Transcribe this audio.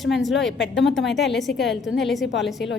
ఇన్వెస్ట్మెంట్స్లో పెద్ద మొత్తం అయితే ఎల్ఐసికే వెళ్తుంది. ఎల్ఐసి పాలసీలు.